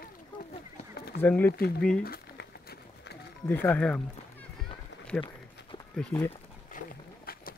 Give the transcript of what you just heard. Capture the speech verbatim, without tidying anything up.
जंगली पिग भी दिखा है हम यहाँ पे, देखिए।